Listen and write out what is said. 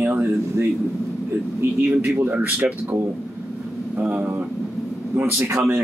You know, even people that are skeptical, once they come in.